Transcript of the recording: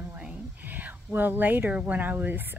Wayne. Well, later when I was